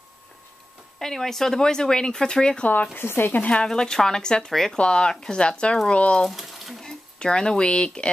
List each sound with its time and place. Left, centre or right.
0.9 s speech: centre
2.6 s speech: left
3.0 s speech: left
3.6 s speech: centre
4.7 s speech: centre
6.1 s speech: centre
6.8 s speech: centre